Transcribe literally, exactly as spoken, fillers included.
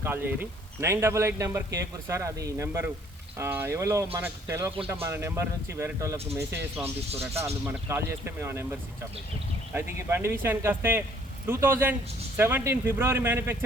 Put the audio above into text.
Call చేయరి. Nine double eight నెంబర్కి చేయకుర్రి sir. అది number ఎవరో మనకు తెలియకుండా మన నెంబర్ నుంచి వేరే వాళ్ళకు మెసేజెస్ పంపిస్తారట. వాళ్ళు మనకు కాల్ చేస్తే మేము ఆ నెంబర్ స్విచ్ off పెడతాం. అయితే ఈ బండి విషయానికి వస్తే, two thousand seventeen February manufacture.